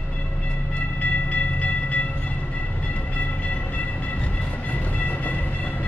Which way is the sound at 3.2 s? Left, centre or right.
Left.